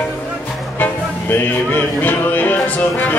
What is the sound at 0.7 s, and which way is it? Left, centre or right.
Music, left.